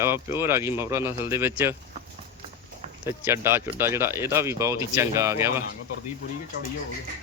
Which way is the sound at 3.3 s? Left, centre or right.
Centre.